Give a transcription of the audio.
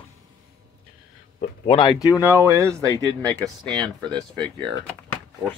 But what I do know is they did make a stand for this figure, or